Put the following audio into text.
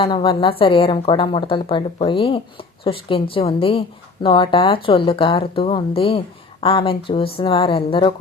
వల్ల శరీరం కూడా ముడతలు పడిపోయి శుష్కించి ఉంది. నోట చొల్లు కారుతూ ఉంది. ఆమెను చూసిన వారెల్లరూ.